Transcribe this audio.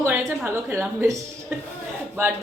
করেছে, ভালো খেলাম বেশ। বাট।